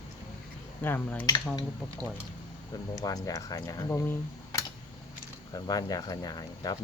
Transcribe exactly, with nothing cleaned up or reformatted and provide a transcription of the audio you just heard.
น้ำไหลหอมกับปลาก่อย เพิ่นบ่หว่านยาฆ่าหญ้า บ่มี คันหว่านยาฆ่าหญ้าดับ.